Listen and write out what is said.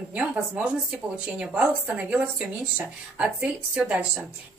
Днем возможности получения баллов становилось все меньше, а цель все дальше.